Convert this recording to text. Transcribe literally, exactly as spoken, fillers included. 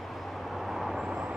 (no speech)